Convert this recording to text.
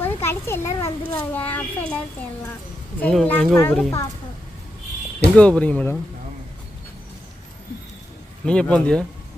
கழிச்சு எல்லாரும் வந்துருவாங்க, அப்போ எல்லாரும் சேரலாம். எங்கே போக போகிறீங்க? எங்கே போக போகிறீங்க மேடம்? நீங்கள் எப்போ வந்தீங்க?